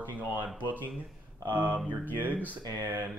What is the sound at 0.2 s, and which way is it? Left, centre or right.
Speech, right.